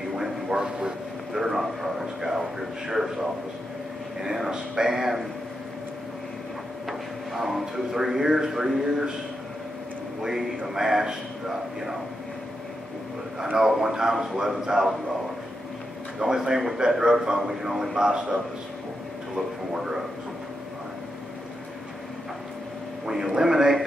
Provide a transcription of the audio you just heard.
He went and worked with their narcotics guy over here at the sheriff's office. And in a span, I don't know, 2, 3 years, 3 years, we amassed, I know at one time it was $11,000. The only thing with that drug fund, we can only buy stuff to look for more drugs. Right? When you eliminate